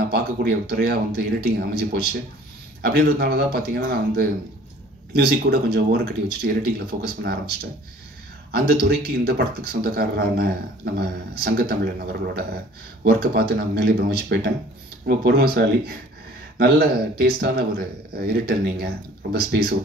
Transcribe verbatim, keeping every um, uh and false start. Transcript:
நான் பார்க்கக்கூடிய துறையாக வந்து எடிட்டிங் அமைஞ்சு போச்சு. அப்படின்றதுனால தான் பார்த்தீங்கன்னா நான் வந்து மியூசிக் கூட கொஞ்சம் ஓரம் கட்டி வச்சுட்டு எடிட்டிங்கில் ஃபோக்கஸ் பண்ண ஆரம்பிச்சிட்டேன். அந்த துறைக்கு இந்த படத்துக்கு சொந்தக்காரரான நம்ம சங்கத்தமிழன் அவர்களோட ஒர்க்கை பார்த்து நான் மேலே பிரமிச்சு போயிட்டேன். ரொம்ப பொறுமைசாலி, நல்ல டேஸ்டான ஒரு எடிட்டர் நீங்கள், ரொம்ப ஸ்பேஸ்.